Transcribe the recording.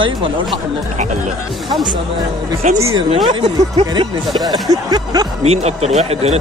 طيب ولا أقول حق الله؟ حق الله. خمسة بكتير، كرمني كرمني صدقني. مين أكتر واحد هنا؟